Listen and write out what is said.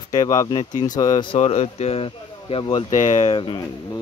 Tape आपने 300 100 क्या बोलते हैं।